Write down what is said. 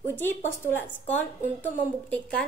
Uji postulat Schön untuk membuktikan